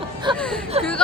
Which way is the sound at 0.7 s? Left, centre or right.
Right.